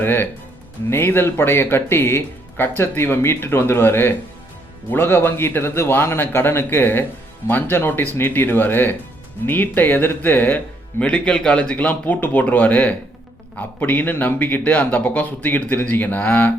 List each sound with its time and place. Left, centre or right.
0.0 s speech: left